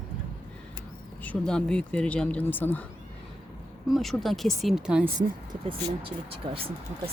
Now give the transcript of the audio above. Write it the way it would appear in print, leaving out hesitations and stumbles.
Şuradan büyük vereceğim canım sana. Ama şuradan keseyim bir tanesini. Tepesinden çelik çıkarsın. Makas.